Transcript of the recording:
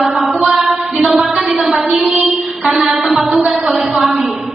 Papua, ditempatkan di tempat ini karena tempat tugas oleh suami.